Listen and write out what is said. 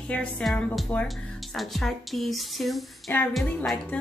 Hair serum before, so I tried these two and I really like them.